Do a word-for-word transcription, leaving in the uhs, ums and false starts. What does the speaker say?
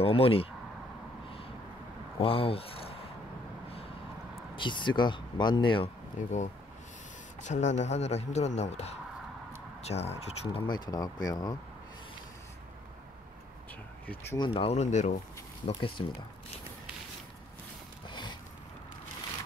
어머니. 와우, 기스가 많네요. 이거 산란을 하느라 힘들었나 보다. 자, 유충 한 마리 더 나왔고요. 자, 유충은 나오는 대로 넣겠습니다.